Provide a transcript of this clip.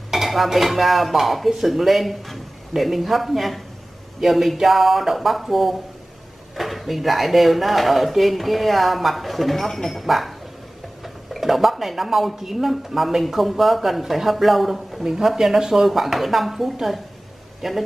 Và mình bỏ cái xửng lên để mình hấp nha. Giờ mình cho đậu bắp vô, mình rải đều nó ở trên cái mặt xửng hấp này các bạn. Đậu bắp này nó mau chín lắm mà mình không có cần phải hấp lâu đâu, mình hấp cho nó sôi khoảng cỡ 5 phút thôi cho nó.